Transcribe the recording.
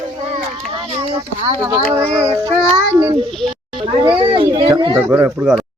ఇంత ఘోరం ఎప్పుడు కాదు.